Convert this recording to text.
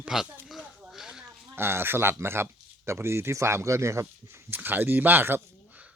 ผัก สลัดนะครับ แต่พอดีที่ฟาร์มก็เนี่ยครับ ขายดีมากครับ